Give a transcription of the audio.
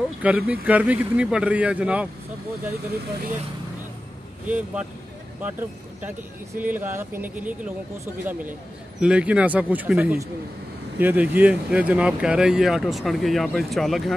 गर्मी गर्मी कितनी पड़ रही है जनाब? सब बहुत ज़्यादा गर्मी पड़ रही है। ये वाटर टैंक इसीलिए लगाया था पीने के लिए कि लोगों को सुविधा मिले, लेकिन ऐसा कुछ भी नहीं। ये देखिए, ये जनाब कह रहे हैं, ये ऑटो स्टैंड के यहाँ पर चालक हैं।